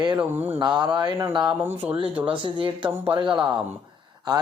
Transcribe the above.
மேலும் நாராயண நாமம் சொல்லி துளசி தீர்த்தம் பருகலாம்.